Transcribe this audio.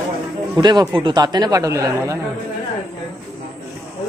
कुठे बघ फोटो तात्याने पाठवलेला आहे मला ना.